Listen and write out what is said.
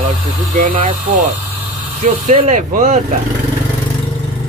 Ela tá jogando ar fora. Se você levanta,